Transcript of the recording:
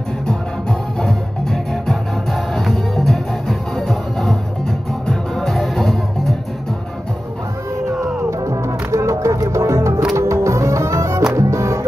De lo que llevo dentro.